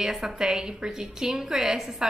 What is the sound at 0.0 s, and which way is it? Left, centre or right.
A woman's voice, centre.